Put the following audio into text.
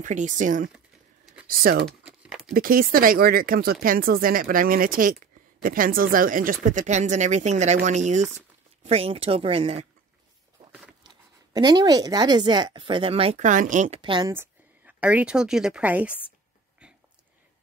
Pretty soon. So the case that I ordered comes with pencils in it, but I'm going to take the pencils out and just put the pens and everything that I want to use for Inktober in there. But anyway, that is it for the Micron ink pens. I already told you the price.